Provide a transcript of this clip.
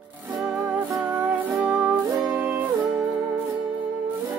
Bye bye, lonely, lonely.